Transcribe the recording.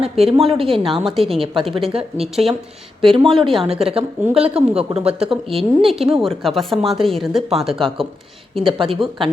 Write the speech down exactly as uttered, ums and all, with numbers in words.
பெருமாளுடைய நாமத்தை நீங்கள் பதிவிடுங்க. நிச்சயம் பெருமாளுடைய அனுகிரகம் உங்களுக்கும் உங்கள் குடும்பத்துக்கும் என்றைக்குமே ஒரு கவசம் மாதிரி இருந்து பாதுகாக்கும். இந்த பதிவு கண்.